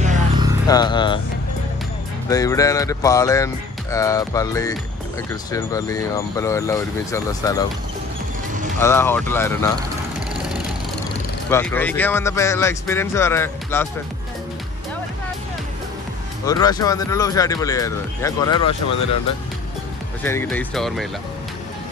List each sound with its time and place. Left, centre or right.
0.0 s music: centre
0.7 s speech: centre
2.2 s speech: centre
8.7 s speech: centre
11.5 s speech: centre
16.4 s speech: centre
20.2 s speech: centre